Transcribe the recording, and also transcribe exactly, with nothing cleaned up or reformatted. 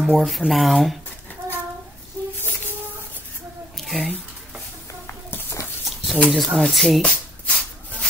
Board for now. Okay. So we're just gonna take.